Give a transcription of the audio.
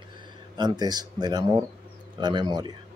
Antes del amor, la memoria.